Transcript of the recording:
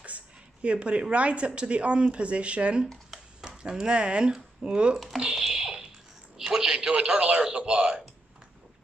You put it right up to the on position, and then, whoop. Switching to internal air supply.